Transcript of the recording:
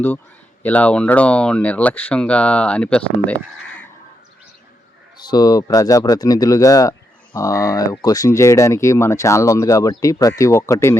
ఇలా ఉండడం నిర్లక్ష్యంగా అనిపిస్తుంది. సో ప్రజాప్రతినిధులుగా క్వశ్చన్ చేయడానికి మన ఛానల్ ఉంది కాబట్టి ప్రతి ఒక్కటి.